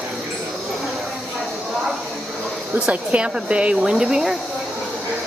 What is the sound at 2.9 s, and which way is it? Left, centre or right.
Speech, centre.